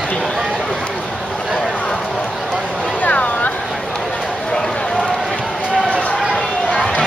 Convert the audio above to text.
知道啊。